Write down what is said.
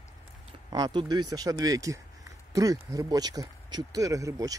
А тут дивіться, ще дві які. Три грибочка, чотири грибочка.